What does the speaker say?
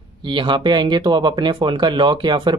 यहाँ पे आएंगे तो आप अपने फ़ोन का लॉक या फिर